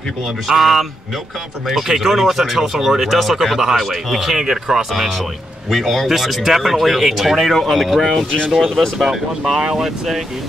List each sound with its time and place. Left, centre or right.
0.5 s speech: centre
5.7 s speech: centre
9.8 s speech: centre